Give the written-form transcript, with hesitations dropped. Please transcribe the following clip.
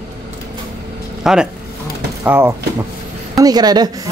ເອົາເດ້ ເອົາ ມາທາງນີ້ກໍໄດ້ເດີ.